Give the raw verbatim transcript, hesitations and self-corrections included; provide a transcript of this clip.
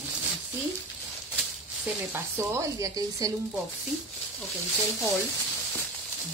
Así. Se me pasó el día que hice el unboxing o que hice el haul.